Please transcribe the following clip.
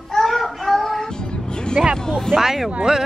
They have pool, fireworks.